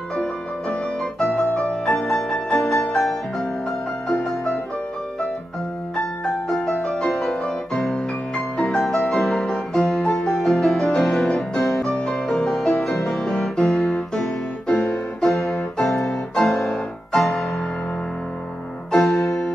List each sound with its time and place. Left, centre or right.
1.5 s music: centre
5.9 s music: centre
7.4 s music: centre
8.5 s music: centre
15.1 s piano: centre
15.5 s keyboard: centre
16.1 s music: centre
18.9 s music: centre